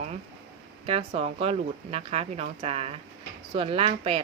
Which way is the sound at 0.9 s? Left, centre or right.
Right.